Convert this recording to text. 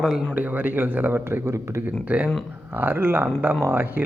பாடலினுடைய வரிகள் சிலவற்றை குறிப்பிடுகின்றேன். அருள் அண்டமாகில்.